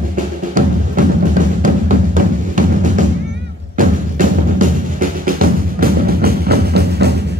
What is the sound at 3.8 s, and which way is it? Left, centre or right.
Music, right.